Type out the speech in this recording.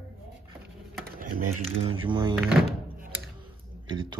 Remédio de manhã. Ele